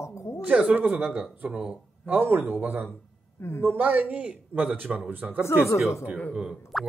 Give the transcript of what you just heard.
じゃあそれこそなんかその青森のおばさんの前にまずは千葉のおじさんから手つけようっていう。